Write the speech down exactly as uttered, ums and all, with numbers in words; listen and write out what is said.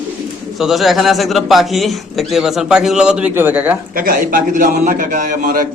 তো দর্শক, এখানে আছে একটা পাখি দেখতে পাচ্ছেন। পাখিগুলো কত বিক্রি হবে কাকা? কাকা, এই পাখি দুটো আমার না কাকা, আমার এক।